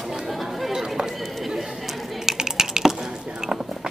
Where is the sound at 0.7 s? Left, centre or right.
Centre.